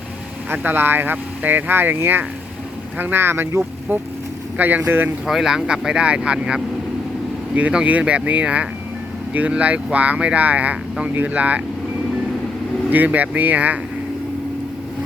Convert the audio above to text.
อันตรายครับ แต่ถ้าอย่างเงี้ย ข้างหน้ามันยุบปุ๊บ ก็ยังเดินถอยหลังกลับไปได้ทันครับ ยืนต้องยืนแบบนี้นะฮะ ยืนไล่ขวางไม่ได้ฮะต้องยืนลาย ยืนแบบนี้ฮะ